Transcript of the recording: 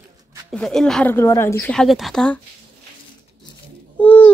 إيه ده؟ إيه اللي حرك الورقة دي؟ في حاجة تحتها؟